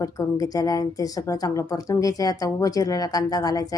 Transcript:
Cut करून घेतलेला आहे आणि ते सगळं चांगलं परतून घ्यायचं आहे. आता उभं चिरलेला कांदा घालायचा.